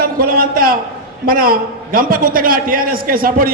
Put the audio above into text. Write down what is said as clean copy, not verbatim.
కులం అంతా మన గంపగుత్తగా టీఆర్ఎస్కే సపోర్ట్.